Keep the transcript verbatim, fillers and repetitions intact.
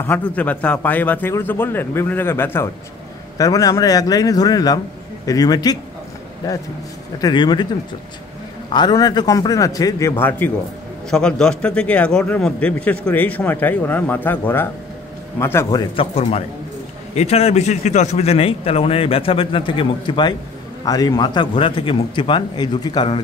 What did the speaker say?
হাঁটুতে ব্যথা, পায়ে ব্যথা, এগুলো তো বললেন, বিভিন্ন জায়গায় ব্যথা হচ্ছে। তার মানে আমরা এক লাইনে ধরে নিলাম রিউমেটিক ডায়াথিসিস, একটা রিউমেটিজম চলছে। আর ওনার একটা কমপ্লেন আছে যে ভার্টিগো, সকাল দশটা থেকে এগারোটার মধ্যে বিশেষ করে এই সময়টাই ওনার মাথা ঘোরা, মাথা ঘোরে, চক্কর মারে। এছাড়া বিশেষ কিছু অসুবিধা নেই। তাহলে ওনার এই ব্যথা বেদনা থেকে মুক্তি পায় আর এই মাথা ঘোরা থেকে মুক্তি পান, এই দুটি কারণে।